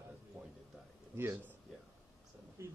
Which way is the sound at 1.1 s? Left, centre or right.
Right.